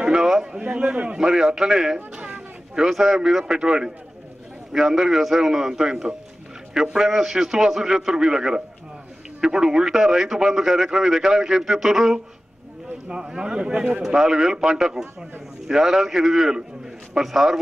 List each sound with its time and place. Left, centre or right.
0.1 s a man's voice: centre